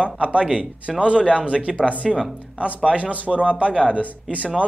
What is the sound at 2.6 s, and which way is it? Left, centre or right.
Speech, right.